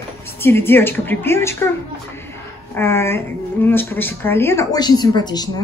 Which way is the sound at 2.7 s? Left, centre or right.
Centre.